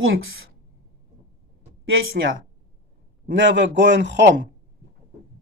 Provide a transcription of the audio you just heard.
Kungs. Песня Never Going Home.